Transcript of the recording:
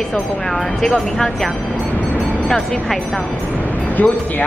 收工了啊，结果明浩讲要去拍照。就讲。